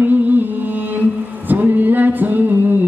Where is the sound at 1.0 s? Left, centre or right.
Right.